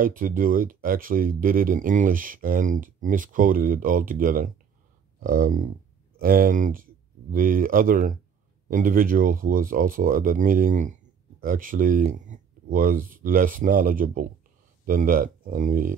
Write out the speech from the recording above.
To do it, actually did it in English and misquoted it altogether. And the other individual who was also at that meeting actually was less knowledgeable than that, and we